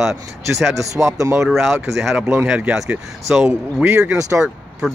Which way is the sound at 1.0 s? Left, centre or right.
Right.